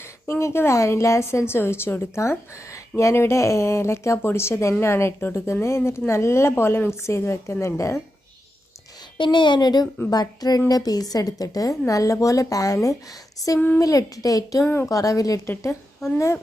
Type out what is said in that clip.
നിങ്ങൾക്ക് vanilla essence ഒഴിച്ചു കൊടുക്കാം. ഞാനിവിടെ ഏലക്ക പൊടിച്ചത് തന്നെയാണ് ഇട്ട് കൊടുക്കുന്നത്. എന്നിട്ട് നല്ല പോലെ മിക്സ് ചെയ്ത് വെക്കുന്നുണ്ട്. പിന്നെ ഞാനൊരു ബട്ടറിന്റെ പീസ് എടുത്തിട്ട് നല്ലപോലെ പാന് സിമ്മിലിട്ടിട്ട് ഏറ്റവും കുറവിലിട്ടിട്ട് ഒന്ന്